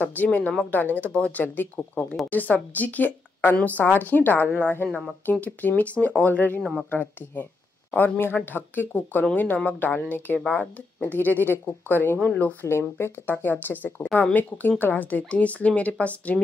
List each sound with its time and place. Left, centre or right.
0.0 s speech: left
6.6 s speech: centre
6.9 s speech: left
12.6 s speech: left; by 16.3 s centre